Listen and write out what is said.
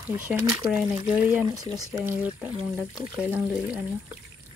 Eh, syempre, nagyuriya na sila sa yung yuta mong dagko kay lang luy ano.